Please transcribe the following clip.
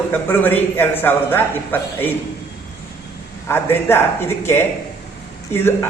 February 2025. ಆದ್ದರಿಂದ ಇದಕ್ಕೆ ಇದು.